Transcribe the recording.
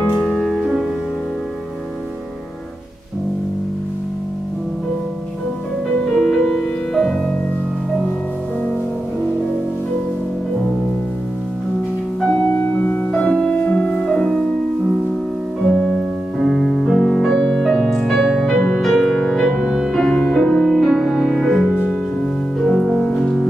(no speech)